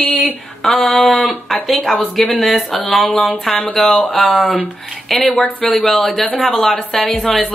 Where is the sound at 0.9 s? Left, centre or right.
Left.